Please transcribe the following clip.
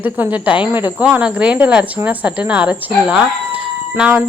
இது கொஞ்சம் டைம் எடுக்கும். ஆனால் கிரைண்டரில் அரைச்சிங்கன்னா சட்டுன்னு அரைச்சிடலாம். நான் வந்து.